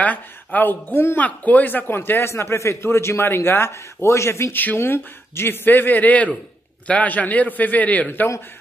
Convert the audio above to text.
Alguma coisa acontece na prefeitura de Maringá. Hoje é 21 de fevereiro, tá? Janeiro, fevereiro. Então,